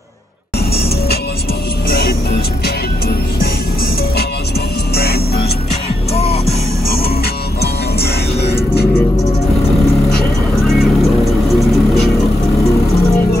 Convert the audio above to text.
All I smoke is papers, papers. All I smoke is papers, papers. I'm a motherfucking Taylor.